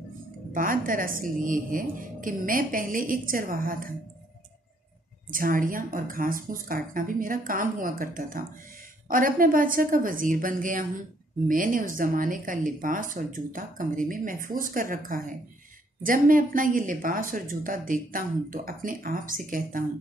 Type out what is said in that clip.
बात दरअसल ये है कि मैं पहले एक चरवाहा था। झाड़ियाँ और घास फूस काटना भी मेरा काम हुआ करता था और अब मैं बादशाह का वजीर बन गया हूँ। मैंने उस जमाने का लिबास और जूता कमरे में महफूज कर रखा है। जब मैं अपना ये लिबास और जूता देखता हूँ तो अपने आप से कहता हूँ।